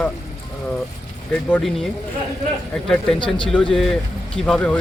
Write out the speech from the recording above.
Dead body নিয়ে একটা tension ছিল যে কিভাবে।